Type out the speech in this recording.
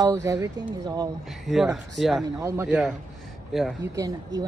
House, everything is all products. I mean, all material. You can even.